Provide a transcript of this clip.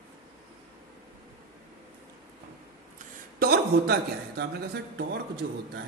Torque होता क्या है? तो आपने कहा सर टॉर्क जो होता है।